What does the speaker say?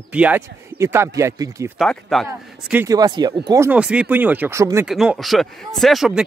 5 і там 5 пеньків, так? Так. Скільки у вас є? У кожного свій пеньочок, щоб не, ну, це щоб не.